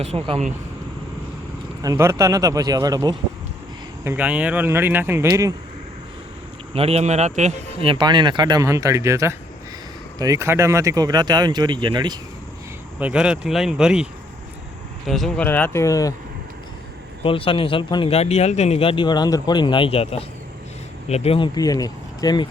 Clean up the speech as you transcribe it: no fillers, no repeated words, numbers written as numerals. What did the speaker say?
શું કામનું? અને ભરતા નહોતા પછી હવે બહુ, કેમ કે અહીંયા એરવાલ નળી નાખીને ભરી નળી અમે રાતે અહીંયા પાણીના ખાડામાં હંતાડી દેતા, તો એ ખાડામાંથી કોઈક રાતે આવીને ચોરી ગયા નળી. પછી ઘરેથી લઈને ભરી તો શું કરે, રાતે કોલસાની સલ્ફરની ગાડી હાલતી ને ગાડીવાળા અંદર પડીને નાહી જતા, એટલે ભેહું પીએ નહીં, કેમિકલ.